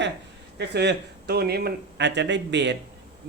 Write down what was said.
ก็คือตู้นี้มันอาจจะได้เบส